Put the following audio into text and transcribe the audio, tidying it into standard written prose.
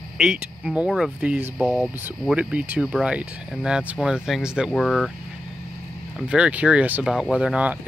8 more of these bulbs, would it be too bright? And that's one of the things that I'm very curious about, whether or not